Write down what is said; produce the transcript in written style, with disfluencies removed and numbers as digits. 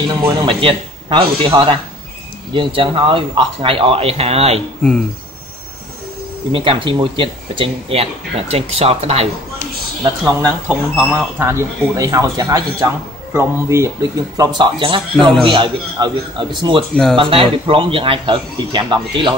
នឹងមួយនឹងមួយទៀតហើយឧទាហរណ៍ថាយើងអញ្ចឹងហើយអស់ថ្ងៃអស់អីហើយវាមានកម្មវិធីមួយទៀតបញ្ចេញអែបញ្ចេញខ្យល់ក្តៅនៅក្នុងហ្នឹងធុងផងមកថាយើងពូតអីហើយអញ្ចឹងហើយយើងចង់ផ្លុំវាដូចយើងផ្លុំសក់អញ្ចឹងផ្លុំវាឲ្យវាស្ងួតប៉ុន្តែវាផ្លុំយើងអាចប្រើពី5 10នាទីរហូត។